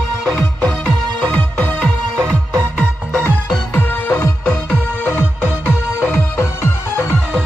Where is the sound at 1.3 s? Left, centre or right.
Centre.